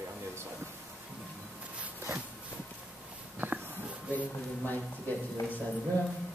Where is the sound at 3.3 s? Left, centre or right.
Right.